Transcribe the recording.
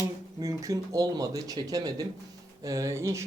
Mümkün olmadı, çekemedim. İnşallah.